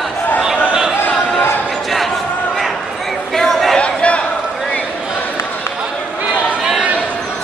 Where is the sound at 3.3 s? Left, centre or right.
Centre.